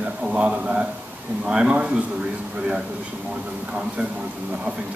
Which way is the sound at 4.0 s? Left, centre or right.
Right.